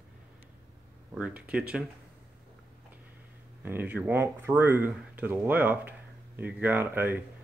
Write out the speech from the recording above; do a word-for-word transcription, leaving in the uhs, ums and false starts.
We're at the kitchen, and as you walk through to the left, you got a